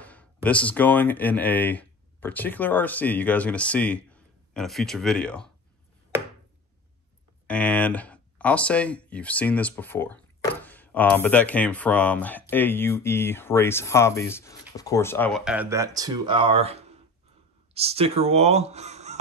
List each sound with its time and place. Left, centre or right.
0.0 s speech: centre
7.4 s speech: centre